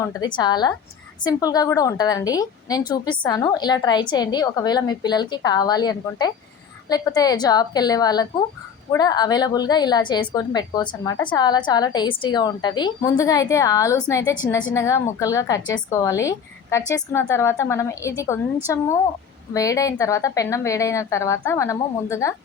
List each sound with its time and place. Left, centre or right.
0.0 s a woman's voice: centre